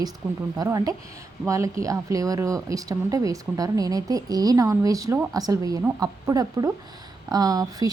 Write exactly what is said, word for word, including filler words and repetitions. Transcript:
వేసుకుంటుంటారు. అంటే వాళ్ళకి ఆ ఫ్లేవర్ ఇష్టం ఉంటే వేసుకుంటారు. నేనైతే ఏ నాన్ వెజ్లో అసలు వేయను. అప్పుడప్పుడు ఫిష్.